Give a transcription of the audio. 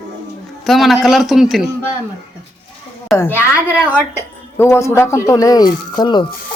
ತಮ್ಮ, ನಾ ಕಲರ್ ತುಂಬ್ತೀನಿ. ಯಾವ್ದ್ರ ಒಟ್ಟು. ಯವ್ವ, ಸುಡಾಕಂತವಲೇ ಕಲ್ಲು.